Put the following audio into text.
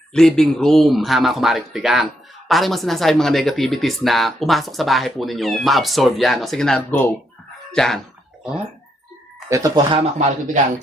Living room, ha, mga kumare kutigang. Para yung mga sinasabi mga negativities na pumasok sa bahay po ninyo, ma-absorb yan. O sige na, go. Diyan. Oh. Ito po ha, mga kumare kutigang.